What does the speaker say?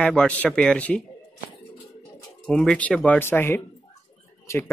आहे बर्ड्सच्या पेअरची. होमबीटचे बर्ड्स आहेत, चेक.